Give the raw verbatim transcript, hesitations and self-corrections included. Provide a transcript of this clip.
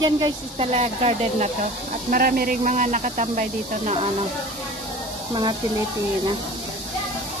Yan guys, Stella Garden na to. At marami ring mga nakatambay dito na ano, mga Pilipina.